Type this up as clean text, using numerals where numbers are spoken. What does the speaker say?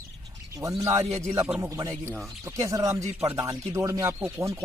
वंदना आर्य जिला प्रमुख बनेगी। तो केसरराम जी, प्रधान की दौड़ में आपको कौन कौन